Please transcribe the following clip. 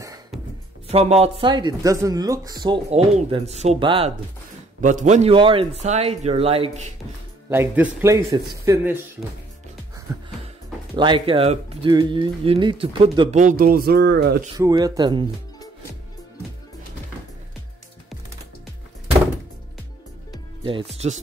From outside, it doesn't look so old and so bad. But when you are inside, you're like this place is finished. Like you need to put the bulldozer through it, and yeah, it's just